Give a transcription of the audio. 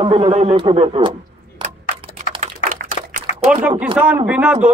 लंबी लड़ाई लेके बैठे हो। और जब किसान बिना।